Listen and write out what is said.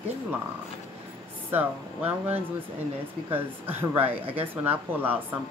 Getting long. So what I'm going to do is end this because, right, I guess when I pull out something.